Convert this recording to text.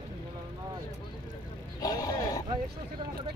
ভাই।